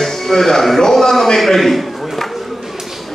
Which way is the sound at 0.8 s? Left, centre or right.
Centre.